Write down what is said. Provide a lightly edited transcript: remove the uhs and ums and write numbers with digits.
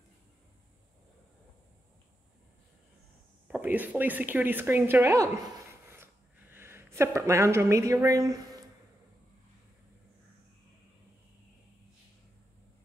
Property is fully security screened throughout. Separate lounge or media room.